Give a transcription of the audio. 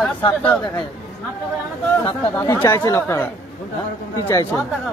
কি চাইছেন আপনারা? কি চাইছেন?